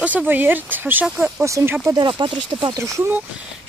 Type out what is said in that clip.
O să vă iert, așa că o să înceapă de la 441.